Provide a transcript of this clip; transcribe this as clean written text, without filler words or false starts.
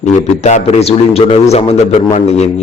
நீங்க பித்தா பிறைசூடின்னு சொன்னது சம்பந்த பெருமான். நீங்க.